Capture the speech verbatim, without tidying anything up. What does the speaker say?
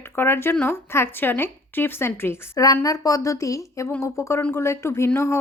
করার জন্য থাকছে অনেক tips and tricks. রান্নার পদ্ধতি এবং উপকরণগুলো একটু ভিন্ন।